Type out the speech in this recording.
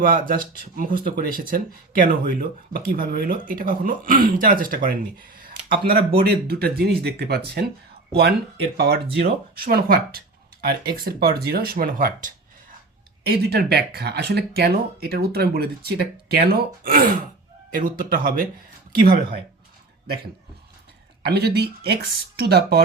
বা জাস্ট মুখস্থ করে এসেছেন, কেন হইল বা কিভাবে হইল এটা কখনো জানার চেষ্টা করেননি। আপনারা বোর্ডে দুটো জিনিস দেখতে পাচ্ছেন, 1 এর পাওয়ার 0 সমান what R x এর পাওয়ার 0 সমান হোয়াট. এই দুইটার ব্যাখ্যা আসলে কেন, এটার উত্তর আমি বলে দিচ্ছি, এটা কেন এর উত্তরটা হবে, কিভাবে হয়। দেখেন, আমি যদি x to the power